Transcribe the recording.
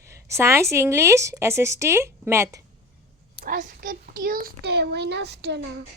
Science, English, SST, math. আজকে Tuesday, Wednesday না।